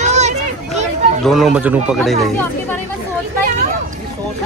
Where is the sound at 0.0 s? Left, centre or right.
Right.